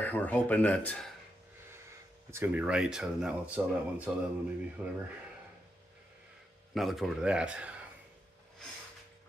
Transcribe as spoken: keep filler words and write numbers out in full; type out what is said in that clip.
We're hoping that it's gonna be right. Other than that, we'll sell that one, sell that one, maybe, whatever. Not look forward to that.